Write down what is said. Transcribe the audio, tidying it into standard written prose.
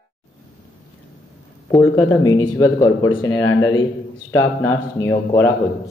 Kolkata municipal কর্পোরেশনের আন্ডারে staff nurse নিয়োগ করা হচ্ছে।